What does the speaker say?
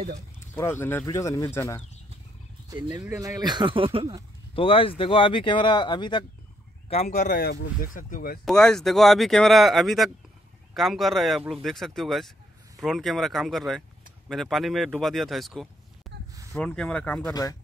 पूरा वीडियो तो नहीं जाना। इतने वीडियो ना। तो गाइस देखो अभी कैमरा अभी तक काम कर रहा है, आप लोग देख सकते हो गाइस। तो गाइस देखो अभी कैमरा अभी तक काम कर रहा है, आप लोग देख सकते हो guys. Front camera काम कर रहा है, मैंने पानी में डुबा दिया था इसको। फ्रंट कैमरा काम कर रहा है।